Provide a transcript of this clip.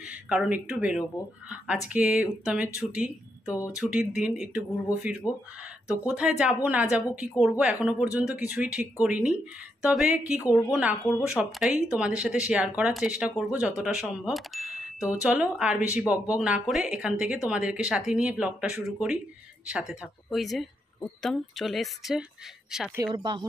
কারণ একটু বেরোবো। আজকে উত্তমের ছুটি, তো ছুটির দিন একটু ঘুরবো ফিরবো। তো কোথায় যাব না যাব কি করব এখনও পর্যন্ত কিছুই ঠিক করিনি, তবে কি করব না করব সবটাই তোমাদের সাথে শেয়ার করার চেষ্টা করব যতটা সম্ভব। তো চলো আর বেশি বকবক না করে এখান থেকে তোমাদেরকে সাথে নিয়ে ব্লগটা শুরু করি, সাথে থাকো। ওই যে উত্তম চলে এসছে, সাথে ওর বাহন।